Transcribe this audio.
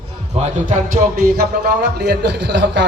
ขอให้ทุกท่านโชคดีครับน้องๆนักเรียนด้วยกันแล้วกัน